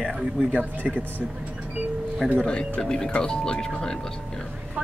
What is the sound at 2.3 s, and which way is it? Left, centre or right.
Speech, centre.